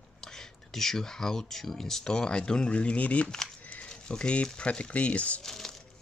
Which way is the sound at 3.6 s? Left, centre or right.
Left.